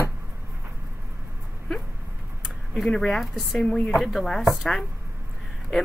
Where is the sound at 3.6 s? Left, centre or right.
Centre.